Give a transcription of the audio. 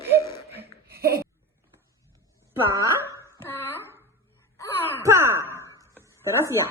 Pa. Pa. Pa. Teraz ja.